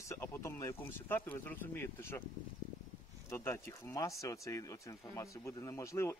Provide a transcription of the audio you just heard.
А потім на якомусь етапі ви зрозумієте, що додати їх в маси, оцю інформацію буде неможливо.